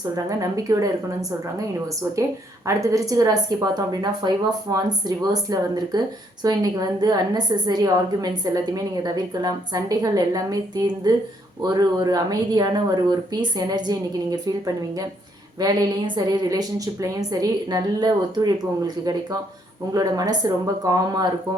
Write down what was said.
சொல்கிறாங்க. நம்பிக்கையோடு இருக்கணும்னு சொல்கிறாங்க யூனிவர்ஸ். ஓகே, அடுத்து விருச்சிக ராசிக்கு பார்த்தோம் அப்படின்னா ஃபைவ் ஆஃப் வான்ஸ் ரிவர்ஸில் வந்திருக்கு. ஸோ இன்றைக்கி வந்து அன்னெசரி ஆர்குமெண்ட்ஸ் எல்லாத்தையுமே நீங்கள் தவிர்க்கலாம். சண்டைகள் எல்லாமே தீர்ந்து ஒரு ஒரு அமைதியான ஒரு ஒரு பீஸ் எனர்ஜி இன்றைக்கி நீங்கள் ஃபீல் பண்ணுவீங்க. வேலையிலையும் சரி, ரிலேஷன்ஷிப்லேயும் சரி, நல்ல ஒத்துழைப்பு உங்களுக்கு கிடைக்கும். உங்களோட மனசு ரொம்ப காமாக இருக்கும்.